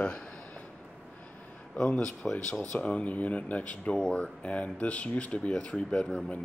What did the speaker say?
Own this place, also own the unit next door, and this used to be a 3-bedroom when